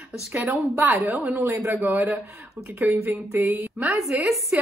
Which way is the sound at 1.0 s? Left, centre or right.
Right.